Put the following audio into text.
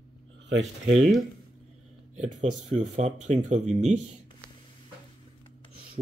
Recht hell, etwas für Farbtrinker wie mich.